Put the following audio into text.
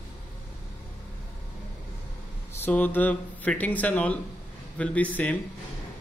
So the fittings and all will be same.